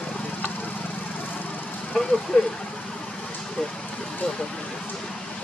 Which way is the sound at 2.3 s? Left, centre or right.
Left.